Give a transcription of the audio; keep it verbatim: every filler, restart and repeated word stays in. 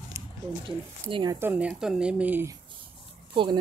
โดนกินนี่ไงต้นเนี้ยต้นนี้มี พวกนั้น